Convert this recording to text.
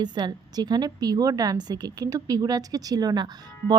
Special, যেখানে পিহুও dance শেখে, কিন্তু পিহুর আজকে ছিল না।